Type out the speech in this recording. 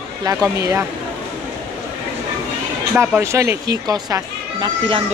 La comida. Va, por yo elegí cosas más tirando.